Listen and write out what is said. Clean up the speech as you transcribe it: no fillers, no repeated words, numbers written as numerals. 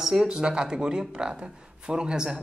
Assentos da categoria prata foram reservados.